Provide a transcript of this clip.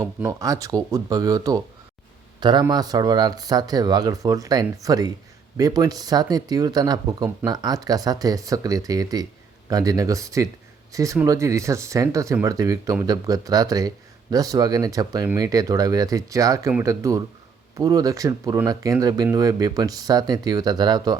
ભૂકંપનો આંચકો ઉદ્ભવ્યો હતો. ધરામાં સળવળાટ સાથે વાગડ ફોલ્ટ લાઇન ફરી 2.7ની તીવ્રતાના ભૂકંપના આંચકા સાથે સક્રિય થઈ હતી. ગાંધીનગર સ્થિત સિસ્મોલોજી રિસર્ચ સેન્ટરથી મળતી વિગતો મુજબ, ગત રાત્રે 10:56 ધોળાવીરાથી 4 કિલોમીટર દૂર પૂર્વ દક્ષિણ પૂર્વના કેન્દ્ર બિંદુએ 2.7ની તીવ્રતા ધરાવતો.